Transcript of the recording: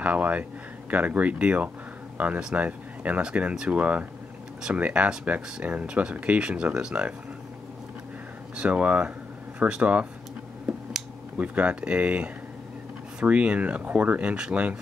How I got a great deal on this knife, and let's get into some of the aspects and specifications of this knife. So first off, we've got a 3¼ inch length.